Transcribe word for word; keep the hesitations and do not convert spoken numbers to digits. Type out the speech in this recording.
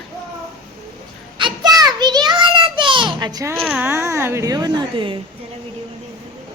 अच्छा, व्हिडिओ बनवते. अच्छा, हा, व्हिडिओ बनवते. जरा व्हिडिओमध्ये.